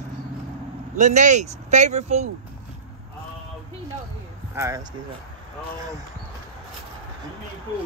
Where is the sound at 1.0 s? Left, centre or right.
Right.